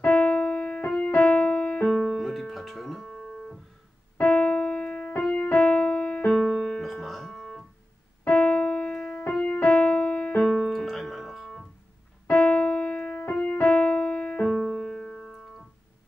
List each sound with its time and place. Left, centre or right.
0.0 s keyboard: left
1.3 s music: left
1.9 s music: centre
4.2 s keyboard: centre
5.6 s music: left
6.5 s piano: centre
8.3 s keyboard: centre
9.3 s music: left
10.4 s piano: centre
12.3 s keyboard: centre
13.7 s music: centre
14.5 s music: centre